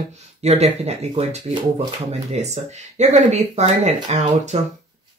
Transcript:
You're definitely going to be overcoming this. You're going to be finding out.